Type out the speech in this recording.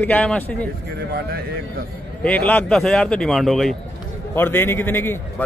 क्या है मास्टर जी? इसकी डिमांड है 1.10। 1,10,000 तो डिमांड हो गई। और देनी कितने की?